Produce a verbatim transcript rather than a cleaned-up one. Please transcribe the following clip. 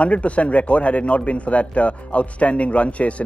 hundred percent record had it not been for that uh, outstanding run chase.